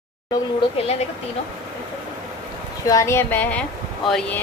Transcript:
लोग लूडो खेल रहे हैं, देखो तीनों, शिवानी है, मैं है और ये।